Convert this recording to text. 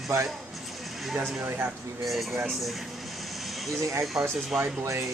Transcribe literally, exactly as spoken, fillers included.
But he doesn't really have to be very aggressive. Using Agparse's wide blade.